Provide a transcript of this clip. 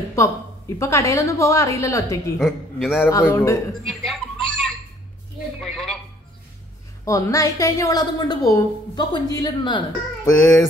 ഇപ്പൊ കടയിലൊന്നും പോവാൻ അറിയില്ലല്ലോ ഒറ്റയ്ക്ക്. അതുകൊണ്ട് ഒന്നായി കഴിഞ്ഞ ഓളതും കൊണ്ട് പോവും. ഇപ്പൊ കുഞ്ചിയിലിരുന്നാണ്.